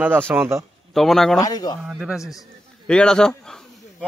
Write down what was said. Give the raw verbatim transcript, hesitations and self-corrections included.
ଯଶବନ୍ତ। ତମ ନାଁ କଣ? ଦେବାଶିଷ। ଏଇଆଡ଼େ ଆସ।